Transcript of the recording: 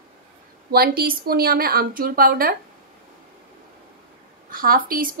1 teaspoon यहाँ मैं आमचूर powder, half teaspoon.